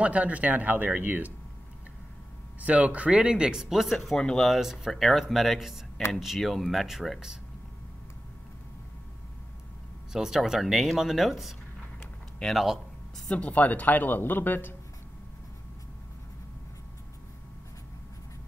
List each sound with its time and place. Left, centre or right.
0.0 s speech: right
2.6 s speech: right; by 3.9 s centre
3.9 s speech: centre
4.5 s speech: centre
10.1 s speech: centre
13.3 s speech: left